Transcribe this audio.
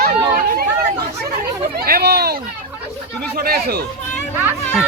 এমন তুমি সরে এসো।